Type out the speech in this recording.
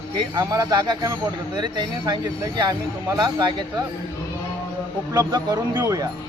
की आम्हाला जागा कमी पडतो, तरी त्यांनी सांगितलं की आम्ही तुम्हाला जागेचं उपलब्ध करून देऊया.